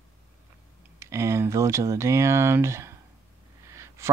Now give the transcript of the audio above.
And Village of the Damned.